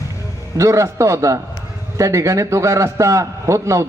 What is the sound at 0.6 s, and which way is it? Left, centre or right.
A man's voice, right.